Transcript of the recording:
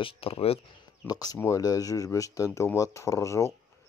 اضطريت نقسمو على جوج باش نتوما تفرجوا.